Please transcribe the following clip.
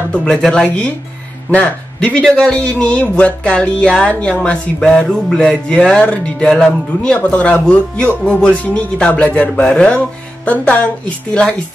Untuk belajar lagi? Nah, di video kali ini buat kalian yang masih baru belajar di dalam dunia potong rambut, yuk ngumpul sini kita belajar bareng tentang istilah-istilah.